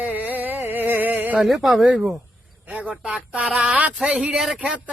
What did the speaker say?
তাহলে পাবে। এগো ট্রাক্টর আছে হিড়ের খেতে।